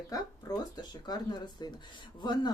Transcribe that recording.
Яка просто шикарна рослина. Вона